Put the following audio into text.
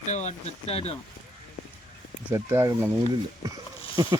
സെറ്റായിട്ട് വേണം. സെറ്റാകുന്ന നൂലില്ല.